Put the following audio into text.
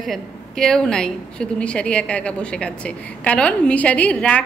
দেখেন কেউ নাই, শুধু মিশারি একা একা বসে খাচ্ছে, কারণ মিশারি রাগ।